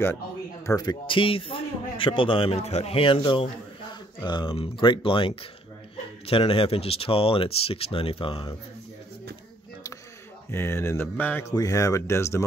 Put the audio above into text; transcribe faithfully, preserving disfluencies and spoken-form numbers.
Got perfect teeth, triple diamond cut handle, um, great blank, ten and a half inches tall, and it's six ninety-five. And in the back we have a Desdemona.